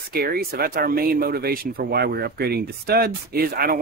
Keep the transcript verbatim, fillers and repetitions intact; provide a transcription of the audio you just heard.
Scary, so that's our main motivation for why we're upgrading to studs, is I don't